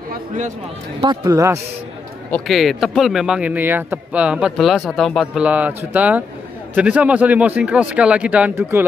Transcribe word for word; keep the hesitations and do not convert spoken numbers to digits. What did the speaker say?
empat belas, Mas. empat belas. Oke, tebel memang ini ya, empat belas atau empat belas juta. Jenisnya masuk limosin cross sekali lagi dan dugul.